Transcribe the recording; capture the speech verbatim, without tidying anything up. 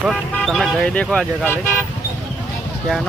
તમે ગઈ દેખો આજે ખાલી ત્યાંનો.